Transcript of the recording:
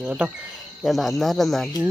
കേട്ടോ. ഞാൻ അന്നേരം നല്ല.